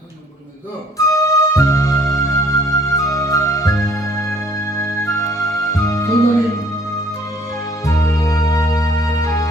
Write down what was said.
부르면서 전사님.